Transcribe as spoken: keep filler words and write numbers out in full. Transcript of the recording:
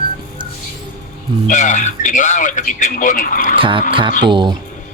อืม อ่าขึ้นล่างแล้วก็สิขึ้นบน ครับครับปู่